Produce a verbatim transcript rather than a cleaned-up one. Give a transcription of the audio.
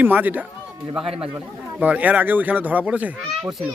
মাছ এটা? এটা বাকারি মাছ বলে। বা এর আগে ওইখানে ধরা পড়েছে? পড়ছিল।